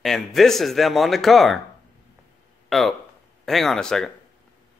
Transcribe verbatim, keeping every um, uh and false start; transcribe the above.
And this is them on the car. Oh, hang on a second.